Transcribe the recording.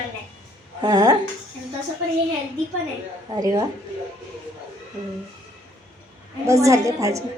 हां. आणि तसं पण हे हेल्दी पण आहे. अरे वा. बस झाले भाजी.